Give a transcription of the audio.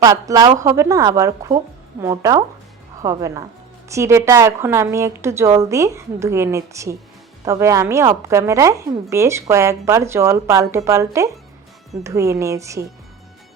পাতলাও হবে না, আবার খুব মোটাও হবে না। চিড়েটা এখন আমি একটু জল দিয়ে ধুয়ে নিচ্ছি। তবে আমি অফ ক্যামেরায় বেশ কয়েকবার জল পাল্টে পাল্টে ধুয়ে নিয়েছি।